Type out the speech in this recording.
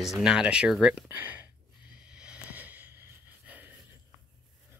Is not a sure grip.